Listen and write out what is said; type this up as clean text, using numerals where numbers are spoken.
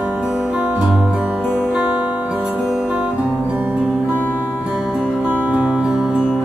(no speech)